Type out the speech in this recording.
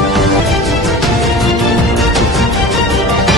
(no speech)